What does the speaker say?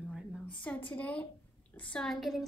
Right now. So today, I'm getting